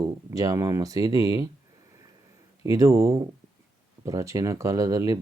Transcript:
ಜಾಮಾ ಮಸೀದಿ. ಇದು ಪ್ರಾಚೀನ ಕಾಲದಲ್ಲಿ.